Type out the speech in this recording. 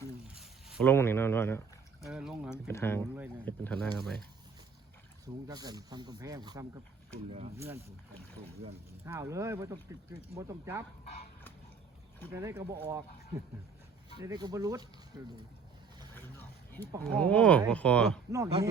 เอาลงมานี่เนาะเนาะ เออ ลงหัน เป็นทาง ถนนเลยนะ เฮ็ดเป็นทางเข้าไป สูงจักกัน ส่ำกำแพง ส่ำกับ พุ่นเลย เฮือนพุ่น สูงเฮือน ห้าวเลย บ่ต้องจับ จะได้ก็บ่ออก จะได้ก็บ่หลุด มีปลาคอ โอ้ ปลาคอ นอกแห